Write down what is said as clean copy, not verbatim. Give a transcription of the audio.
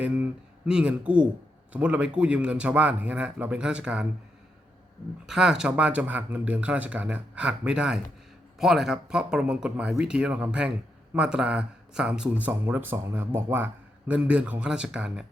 เป็นหนี้เงินกู้ สมมติเราไปกู้ยืมเงินชาวบ้านอย่างเงี้ยนะเราเป็นข้าราชการ ถ้าชาวบ้านจะมาหักเงินเดือนข้าราชการเนี่ยหักไม่ได้ เพราะอะไรครับ เพราะประมวลกฎหมายวิธีทางความแพ่งมาตรา 302วงเล็บ2นะบอกว่าเงินเดือนของข้าราชการเนี่ย